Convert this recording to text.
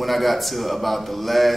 When I got to about the last